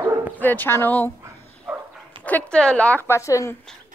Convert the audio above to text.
the channel, click the like button.